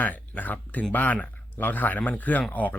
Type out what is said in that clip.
นะครับ ถึงบ้านอ่ะ เราถ่ายน้ำมันเครื่องออก